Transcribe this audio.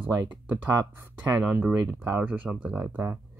Like the top 10 underrated powers or something like that.